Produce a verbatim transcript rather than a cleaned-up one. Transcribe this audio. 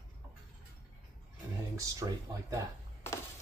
And hangs straight like that.